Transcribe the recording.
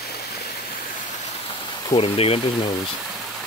Caught him digging up his nose.